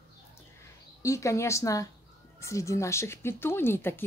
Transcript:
И, конечно, среди наших петуний, таких